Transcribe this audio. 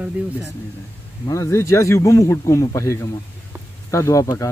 بسم الله. مړه زه چې هسې اوبه مو خوټ کوم پخېږم، ستا دعا پکار.